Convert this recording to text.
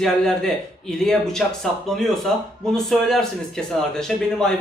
Yerlerde iliğe bıçak saplanıyorsa bunu söylersiniz kesen arkadaşa. Benim hayvanım